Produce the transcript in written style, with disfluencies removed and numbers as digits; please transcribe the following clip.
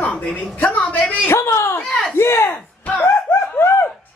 Come on, baby. Come on, baby. Come on! Yes! Yes!